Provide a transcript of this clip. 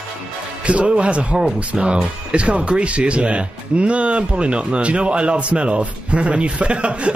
Because oil has a horrible smell. Oh. It's kind of greasy, isn't it? No, probably not, no. Do you know what I love the smell of? When you...